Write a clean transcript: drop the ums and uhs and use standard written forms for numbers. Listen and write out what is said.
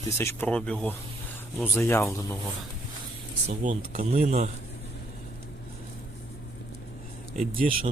Тисяч пробігу, ну, заявленого. Салон тканина. Edition.